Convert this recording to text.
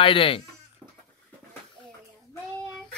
Hiding. Area there.